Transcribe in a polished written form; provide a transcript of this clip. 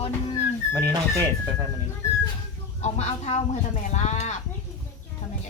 น วันนี้น้องเต้ไปใส่วันนี้ ออกมาเอาเท้ามือทำแม่ลาบทำแม่